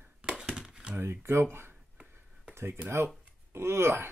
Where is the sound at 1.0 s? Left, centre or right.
Right.